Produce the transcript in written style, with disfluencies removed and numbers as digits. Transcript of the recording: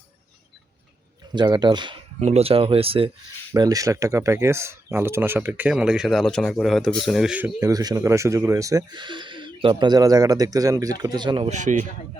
জায়গাটার মূল্য চাওয়া হয়েছে 42 লাখ টাকা প্যাকেজ, আলোচনা সাপেক্ষে। মালিকের সাথে আলোচনা করে হয়তো কিছু নেগোসিয়েশন করার সুযোগ রয়েছে। তো আপনারা যারা জায়গাটা দেখতে চান, ভিজিট করতে চান, অবশ্যই।